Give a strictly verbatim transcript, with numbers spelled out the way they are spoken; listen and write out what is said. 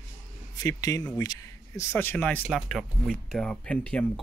fifteen, which is such a nice laptop with uh, Pentium.